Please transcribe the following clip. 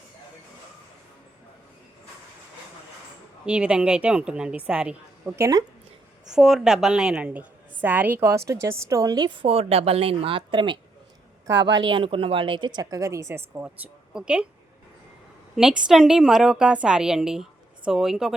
ఈ విధంగా అయితే ఉంటుందండి శారీ. ఓకేనా? 499 అండి శారీ cost, just only 499 మాత్రమే. కావాలి అనుకున్న వాళ్ళైతే చక్కగా తీసేసుకోవచ్చు. ఓకే, నెక్స్ట్ అండి మరొక శారీ అండి. సో ఇంకొక.